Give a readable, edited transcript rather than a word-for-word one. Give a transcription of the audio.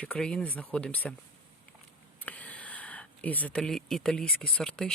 Країни знаходимося. Із італійські сорти.